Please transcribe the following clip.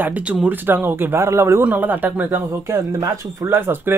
அடிச்சு முடிச்சுட்டாங்க. ஓகே, வேற லெவல். இவரும் நல்லா தான் அட்டாக் பண்ணிருக்காங்க. ஓகே, இந்த மேட்ச் ஃபுல்லாக சப்ஸ்கிரைப்.